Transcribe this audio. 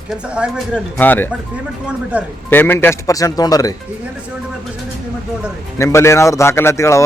ಕೆಲಸ ಆಗ್ಬೇಕ್ರಿ ಅಲ್ಲಿ. ಹಾಂ ರೀ. ಬಟ್ ಪೇಮೆಂಟ್ ತೊಗೊಂಡ್ ಬಿಟ್ಟಾರ್ರಿ. ಪೇಮೆಂಟ್ ಎಷ್ಟು ಪರ್ಸೆಂಟ್ ತೊಗೊಂಡಾರ್ರಿ? ಈಗ ಏನು 75% ಪೇಮೆಂಟ್ ತೊಗೊಂಡಾರ್ರಿ. ನಿಂಬಲ್ಲಿ ಏನಾದ್ರು ದಾಖಲಾತಿಗಳು?